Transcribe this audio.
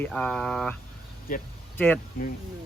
7 7 1